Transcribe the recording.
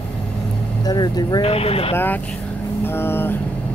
That are derailed in the back.